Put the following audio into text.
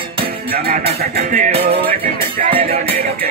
La matanza ya llegó, es el de los negros que.